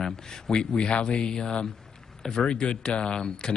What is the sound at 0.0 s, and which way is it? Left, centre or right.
Speech, left.